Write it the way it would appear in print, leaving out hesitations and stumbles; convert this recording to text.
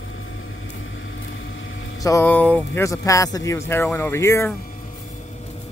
So here's a pass that he was heroin over here.